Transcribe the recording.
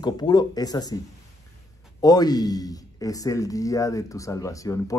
Puro es así. Hoy es el día de tu salvación.